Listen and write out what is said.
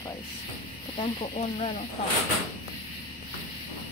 Place, but then put one red on top.